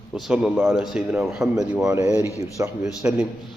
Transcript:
Ve sallallahu ala seyyidina Muhammed ve ala alihi ve sahbihi ve sellem.